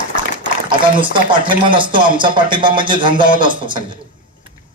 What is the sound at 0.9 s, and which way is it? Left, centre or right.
Speech, centre.